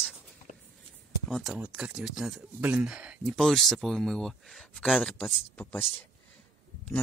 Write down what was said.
Вот там вот как-нибудь надо. Блин, не получится, по-моему, его в кадр попасть. Но